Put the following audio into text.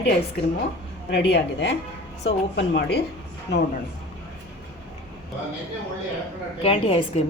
Ice cream ರೆಡಿಯಾಗಿದೆ. So open ಮಾಡಿ ನೋಡೋಣ. Candy ice cream.